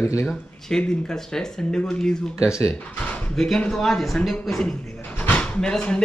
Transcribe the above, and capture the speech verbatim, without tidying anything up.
निकलेगा? छह दिन का स्ट्रेस संडे को रिलीज होगा। कैसे? वीकेंड तो आज है, संडे को कैसे निकलेगा? मेरा संडे।